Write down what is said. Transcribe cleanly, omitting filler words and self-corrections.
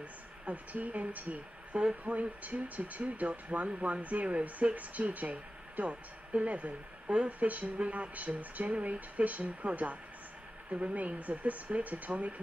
Of TNT, 4.2 to 2.1106 GJ. 11. All fission reactions generate fission products, the remains of the split atomic.